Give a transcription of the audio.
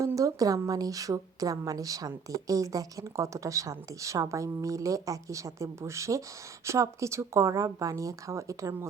আনন্দ, গ্রাম মানে সুখ, গ্রাম মানে শান্তি। এই দেখেন কতটা শান্তি, সবাই মিলে একই সাথে বসে সব কিছু করা, বানিয়ে খাওয়া, এটার মধ্যে।